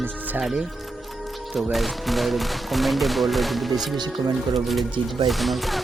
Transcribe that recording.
ছাড়ি। তো গাইস, তোমরা কমেন্টে বলো, যদি বেশি বেশি কমেন্ট করো বলে জিৎ ভাই তোমার।